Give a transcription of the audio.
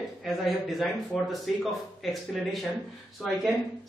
As I have designed for the sake of explanation, so I can